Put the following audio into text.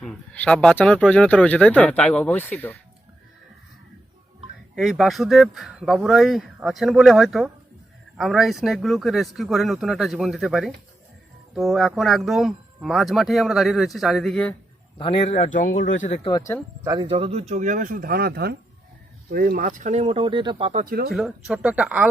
সাপ বাঁচানোর প্রয়োজনীয়তা রয়েছে, তাই তো? হ্যাঁ, তাই অবশ্যই তো। এই বাসুদেব বাবুরাই আছেন বলে হয়তো আমরা এই স্নেকগুলোকে রেস্কিউ করে নতুন একটা জীবন দিতে পারি। তো এখন একদম মাঝ মাঠেই আমরা দাঁড়িয়ে রয়েছি, চারিদিকে ধানের আর জঙ্গল রয়েছে দেখতে পাচ্ছেন, চারিদিকে যতদূর চোখ যাবে শুধু ধান আর ধান। তো এই মাঝখানে মোটামুটি একটা পাতা ছিল, ছোট্ট একটা আল।